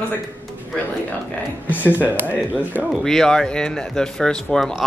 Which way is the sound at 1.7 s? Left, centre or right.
Left.